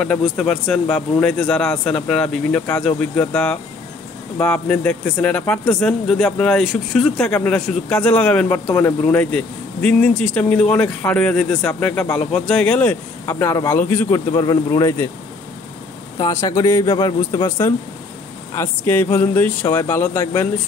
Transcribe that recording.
ব্যাপারটা বুঝতে পারছেন, বা ব্রুনাইতে যারা আছেন আপনারা বিভিন্ন কাজে অভিজ্ঞতা বা আপনি দেখতেছেন এটা পারতেছেন, যদি আপনারা এইসব সুযোগ থাকে আপনারা সুযোগ কাজে লাগাবেন। বর্তমানে ব্রুনাইতে দিন দিন সিস্টেম কিন্তু অনেক হার্ড হয়ে যাইতেছে। আপনি একটা ভালো পর্যায়ে গেলে আপনি আরও ভালো কিছু করতে পারবেন ব্রুনাইতে। তো আশা করি এই ব্যাপার বুঝতে পারছেন। আজকে এই পর্যন্তই, সবাই ভালো থাকবেন।